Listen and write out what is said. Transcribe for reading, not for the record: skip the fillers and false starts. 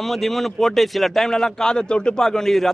திம்முன்னு போட்டு சில டைம்லலாம் காதை தொட்டு பார்க்க வேண்டியது.